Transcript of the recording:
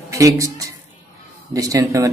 Fixed distance पे।